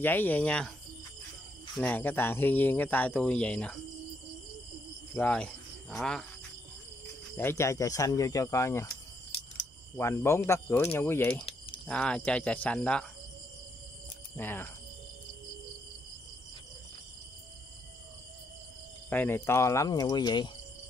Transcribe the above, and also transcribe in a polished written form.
Giấy vậy nha. Nè cái tàn thiên nhiên cái tay tôi vậy nè. Rồi đó, để chai trà xanh vô cho coi nha. Hoành 4 tấc rưỡi nha quý vị. Đó, chai trà xanh đó nè. Cây này to lắm nha quý vị.